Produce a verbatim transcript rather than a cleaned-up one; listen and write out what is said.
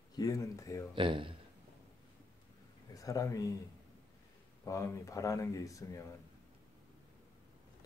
이해는 돼요. 예. 사람이 마음이 바라는 게 있으면.